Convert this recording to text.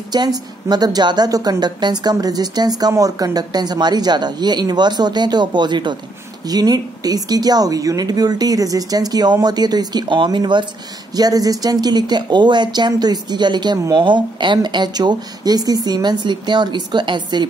Resistance मतलब ज्यादा तो कंडक्टेंस कम, रेजिस्टेंस कम और कंडक्टेंस हमारी ज्यादा, ये इनवर्स होते हैं तो अपोजिट होते हैं। यूनिट इसकी क्या होगी, यूनिट भी उल्टी, रेजिस्टेंस की ओम होती है तो इसकी ओम इनवर्स, या रेजिस्टेंस की लिखते हैं OHM तो इसकी क्या लिखे हैं मोहो MHO, ये इसकी सीमेंस लिखते हैं और इसको S से।